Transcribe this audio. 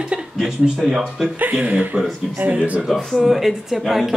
Geçmişte yaptık, gene yaparız gibisine getirdi aslında. Ufuk'u edit yaparken.